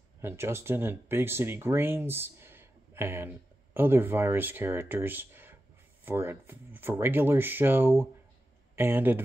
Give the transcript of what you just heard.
And Justin and Big City Greens and other virus characters for regular show and.